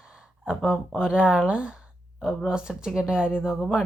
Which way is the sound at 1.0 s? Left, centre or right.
Centre.